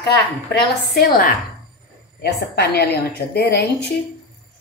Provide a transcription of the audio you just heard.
Carne para ela selar. Essa panela é antiaderente.